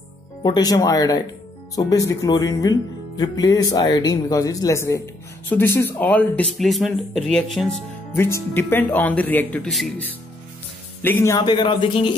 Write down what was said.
potassium iodide. So obviously chlorine will replace iodine because it's less reactive. So this is all displacement reactions which depend on the reactivity series. लेकिन यहाँ पे अगर आप देखेंगे।